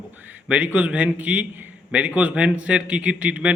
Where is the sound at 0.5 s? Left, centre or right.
Right.